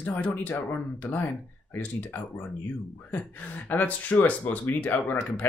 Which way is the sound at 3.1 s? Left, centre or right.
Left.